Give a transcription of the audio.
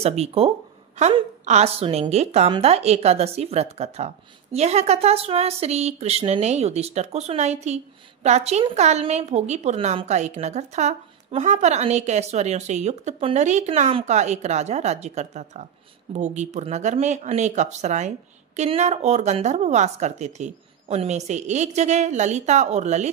सभी को हम आज सुनेंगे कामदा एकादशी व्रत कथा। यह कथा स्वयं श्री कृष्ण ने युधिष्ठिर को सुनाई थी। प्राचीन काल में भोगीपुर नाम का एक नगर था। वहां पर अनेक ऐश्वर्यों से युक्त पुंडरीक नाम का एक राजा राज्य करता था। भोगीपुर नगर में अनेक अप्सराएं, किन्नर और गंधर्व वास करते थे। उनमें से एक जगह ललिता और ललित।